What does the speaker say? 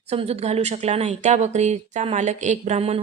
समजूत घालू शकला नाही. त्या बकरीचा मालक एक ब्राह्मण.